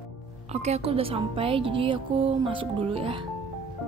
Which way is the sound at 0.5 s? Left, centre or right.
Centre.